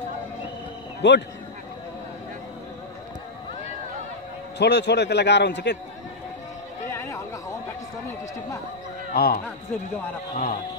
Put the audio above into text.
Good. छोडो छोडो, त्यसलाई गाह्रो हुन्छ के। हल्का हावा प्र्याक्टिस गर्ने स्टेपमा। अँ। त्यसै रिदम आएर। अँ।